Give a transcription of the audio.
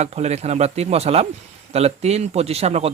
ফলের এখানে আমরা 3 বসালাম, তাহলে 3 25-এ আমরা কত?